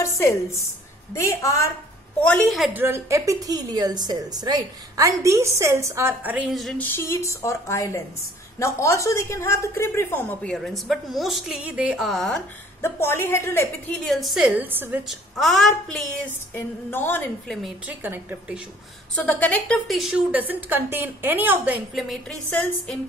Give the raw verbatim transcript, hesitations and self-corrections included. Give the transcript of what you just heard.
Cells, they are polyhedral epithelial cells, right? And these cells are arranged in sheets or islands. Now also they can have the cribriform appearance, but mostly they are the polyhedral epithelial cells which are placed in non-inflammatory connective tissue. So the connective tissue doesn't contain any of the inflammatory cells. In